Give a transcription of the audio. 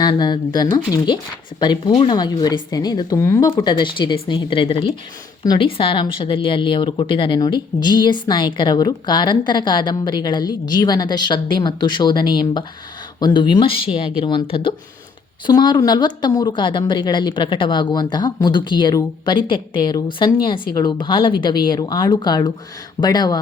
ನಾನು ಅದನ್ನು ನಿಮಗೆ ಪರಿಪೂರ್ಣವಾಗಿ ವಿವರಿಸ್ತೇನೆ. ಇದು ತುಂಬ ಪುಟದಷ್ಟಿದೆ ಸ್ನೇಹಿತರೆ. ಇದರಲ್ಲಿ ನೋಡಿ, ಸಾರಾಂಶದಲ್ಲಿ ಅಲ್ಲಿ ಅವರು ಕೊಟ್ಟಿದ್ದಾರೆ ನೋಡಿ. GS ನಾಯಕರವರು ಕಾರಂತರ ಕಾದಂಬರಿಗಳಲ್ಲಿ ಜೀವನದ ಶ್ರದ್ಧೆ ಮತ್ತು ಶೋಧನೆ ಎಂಬ ಒಂದು ವಿಮರ್ಶೆಯಾಗಿರುವಂಥದ್ದು. ಸುಮಾರು 43 ಕಾದಂಬರಿಗಳಲ್ಲಿ ಪ್ರಕಟವಾಗುವಂತಹ ಮುದುಕಿಯರು, ಪರಿತ್ಯಕ್ತೆಯರು, ಸನ್ಯಾಸಿಗಳು, ಬಾಲವಿಧವೆಯರು, ಆಳುಕಾಳು, ಬಡವ.